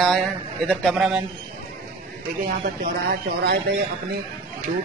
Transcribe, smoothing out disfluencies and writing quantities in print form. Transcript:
इधर कैमरामैन देखिए, यहाँ पर चौराहे पे अपनी।